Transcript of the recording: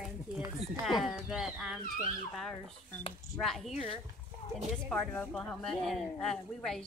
Grandkids, but I'm Tammy Byers from right here in this part of Oklahoma, and we raised.